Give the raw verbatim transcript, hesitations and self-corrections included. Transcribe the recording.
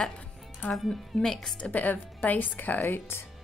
I've mixed a bit of base coat.